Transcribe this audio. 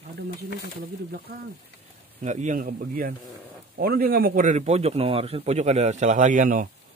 Ada masih ini satu lagi di belakang. Nggak, iya nggak kebagian. Oh, no, dia nggak mau keluar dari pojok no. Harusnya pojok ada celah lagi kan no.